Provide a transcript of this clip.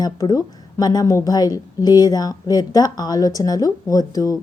అప్పుడు మన మొబైల్ లేదా వ్యర్థ ఆలోచనలు వద్దు.